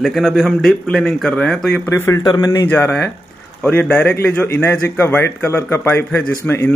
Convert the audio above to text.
लेकिन अभी हम डीप क्लीनिंग कर रहे हैं तो ये प्री फिल्टर में नहीं जा रहा है और ये डायरेक्टली जो इनाजिक का वाइट कलर का पाइप है जिसमें।